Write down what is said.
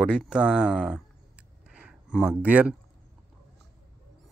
Ahorita Magdiel.